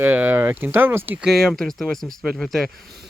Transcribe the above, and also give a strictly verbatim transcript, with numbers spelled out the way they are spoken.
Е, Кентавровський К М триста вісімдесят п'ять В Т.